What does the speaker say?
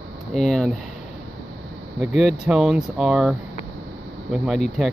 And the good tones are with my